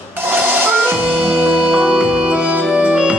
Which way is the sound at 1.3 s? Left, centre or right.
Right.